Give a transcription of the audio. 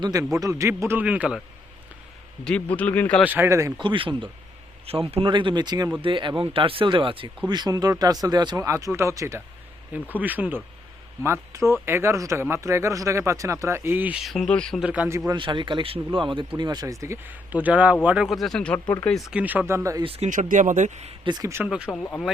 দেখেন deep bottle green colour, deep bottle green colour শাড়িটা দেখেন খুবই সুন্দর, সম্পূর্ণটা কিন্তু ম্যাচিংয়ের মধ্যে এবং টার্সেল দেওয়া আছে, খুবই সুন্দর টার্সেল দেওয়া আছে এবং আঁচলটা হচ্ছে এটা দেখেন খুবই সুন্দর। মাত্র 1100 টাকা, মাত্র 1100 টাকায় পাচ্ছেন আপনারা এই সুন্দর সুন্দর কাঞ্চিপুরম শাড়ির কালেকশনগুলো আমাদের পূর্ণিমা শাড়িজ থেকে। তো যারা অর্ডার করতে চাচ্ছেন ঝটপট করে স্ক্রিনশট দিয়ে আমাদের ডিসক্রিপশন বক্সে অনলাইন।